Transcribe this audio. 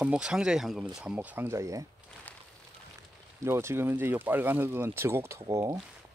삽목 상자에 한 겁니다. 삽목 상자에. 요 지금 현재 요 빨간 흙은 저곡토고,